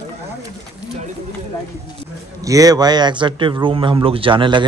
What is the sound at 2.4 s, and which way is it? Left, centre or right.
A man's voice, centre.